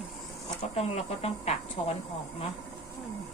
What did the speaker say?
เราก็ต้องตักช้อนออกเนาะ